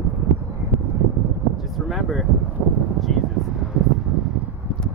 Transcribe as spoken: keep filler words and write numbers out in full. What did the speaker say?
Just remember, Jesus knows.